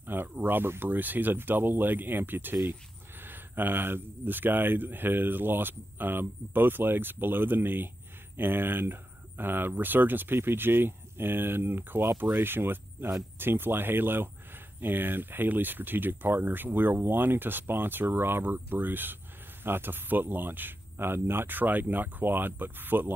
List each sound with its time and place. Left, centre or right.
0.0 s speech: right